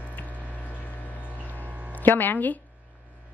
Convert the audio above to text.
Cho mẹ ăn gì?